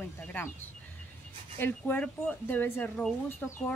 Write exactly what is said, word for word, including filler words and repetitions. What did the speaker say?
Gramos. El cuerpo debe ser robusto, corto.